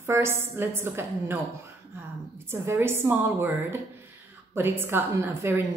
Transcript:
First, let's look at no. It's a very small word, but it's gotten a very